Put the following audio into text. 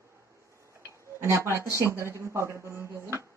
आणि आपण आता शेंगदाण्याची पण पावडर बनवून घेऊया.